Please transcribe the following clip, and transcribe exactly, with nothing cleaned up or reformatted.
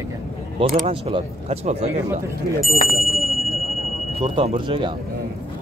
Bozor qancha qiladi? Qancha qiladi aka bular? To'rtdan bir joyga.